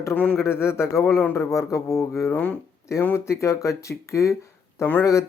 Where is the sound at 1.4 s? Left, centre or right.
Left.